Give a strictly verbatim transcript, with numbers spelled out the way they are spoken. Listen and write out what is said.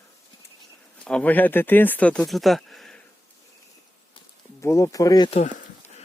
А моє дитинство то тут було порито.